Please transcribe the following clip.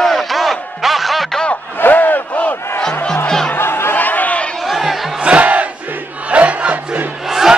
Լևոն նախագահ Լևոն։